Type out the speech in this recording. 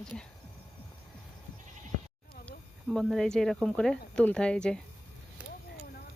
বন্ধুরা, এই যে এরকম করে তুলতে হয়, এই যে।